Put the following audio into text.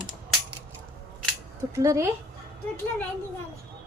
तुटलं रे. तुटलं नाही, निघालं.